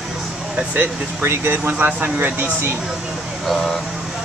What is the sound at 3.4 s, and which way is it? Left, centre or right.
Speech, centre.